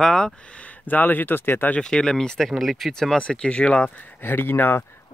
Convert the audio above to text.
Záležitost je ta, že v těchto místech nad Libčicema se těžila hlína.